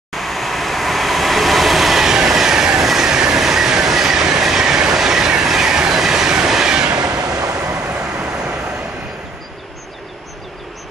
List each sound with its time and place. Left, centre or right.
0.1 s train: centre
7.0 s vehicle: right
7.7 s vehicle: centre